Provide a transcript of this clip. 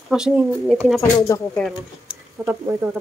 Actually, may pinapanood ako pero ito.